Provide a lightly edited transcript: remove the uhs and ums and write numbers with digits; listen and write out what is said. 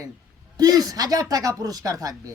20,000 টাকা পুরস্কার থাকবে।